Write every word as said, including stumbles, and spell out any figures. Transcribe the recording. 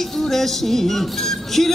嬉しい。